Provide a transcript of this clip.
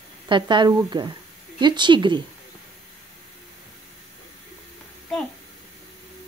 Tartaruga. E o tigre?